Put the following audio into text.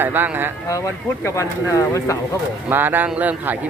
ไหนบ้างฮะ วันพุธกับวันเสาร์ครับผม มานั่งเริ่มขายกี่